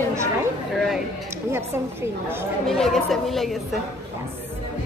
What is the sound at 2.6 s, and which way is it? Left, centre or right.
Speech, centre.